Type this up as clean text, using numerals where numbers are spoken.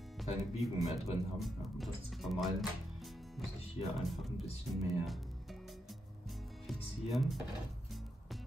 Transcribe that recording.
Keine Biegung mehr drin haben. Ja, um das zu vermeiden, muss ich hier einfach ein bisschen mehr fixieren.